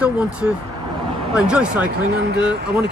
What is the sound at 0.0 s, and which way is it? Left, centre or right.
Speech, centre.